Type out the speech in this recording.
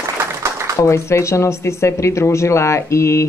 Ovoj svečanosti se pridružila i